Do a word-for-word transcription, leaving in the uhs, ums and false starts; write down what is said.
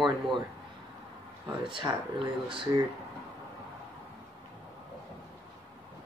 More and more. Oh, this hat really looks weird.